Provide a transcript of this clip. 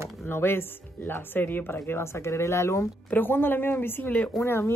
No ves la serie, ¿para qué vas a querer el álbum? Pero jugando al amigo invisible, una amiga